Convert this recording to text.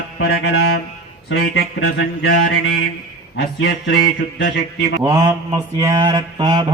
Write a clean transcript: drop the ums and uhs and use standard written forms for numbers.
పరకళా శ్రీచక్ర సంచారిణి అస్య శ్రీ శుద్ధశక్తి ఓం అస్య రక్తా.